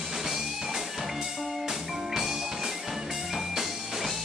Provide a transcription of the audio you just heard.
(no speech)